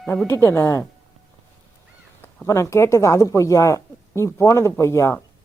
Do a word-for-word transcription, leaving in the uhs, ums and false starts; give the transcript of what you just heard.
நான் விட்டுட்டேனே. அப்போ நான் கேட்டது அது பொய்யா? நீ போனது பொய்யா?